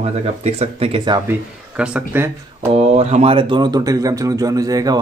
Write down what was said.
वहाँ जाकर आप देख सकते हैं कैसे आप भी कर सकते हैं। और हमारे दोनों Telegram channel join हो जाएगा।